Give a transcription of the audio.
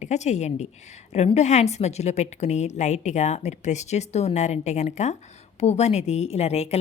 చేయండి. రెండు హ్యాండ్స్ మధ్యలో పెట్టుకుని లైట్గా మీరు ప్రెస్ చేస్తూ ఉన్నారంటే కనుక పువ్వు అనేది ఇలా రేఖ.